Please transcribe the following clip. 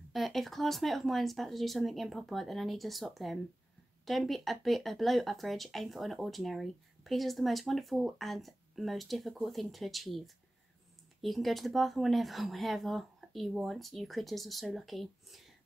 If a classmate of mine is about to do something improper, then I need to stop them. Don't be a bit below average, aim for an ordinary. Peace is the most wonderful and most difficult thing to achieve. You can go to the bathroom whenever you want. You critters are so lucky.